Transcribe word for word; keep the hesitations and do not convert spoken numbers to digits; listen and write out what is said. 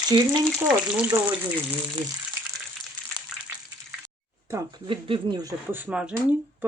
Щільненько одну до однієї. Так, відбивні вже посмажені.